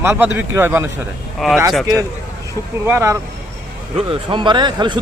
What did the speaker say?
মালপাতি বিক্রি হয় বানেশ্বরে। আজকে শুক্রবার আর সোমবারে খালি।